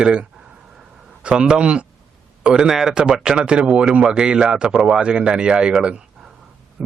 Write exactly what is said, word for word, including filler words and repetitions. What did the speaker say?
സ്വന്തം ഒരു നേരത്തെ ഭക്ഷണത്തിന് പോലും വകയില്ലാത്ത പ്രവാചകന്റെ അനുയായികൾ.